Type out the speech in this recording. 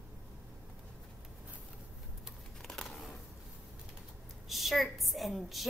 Shirts and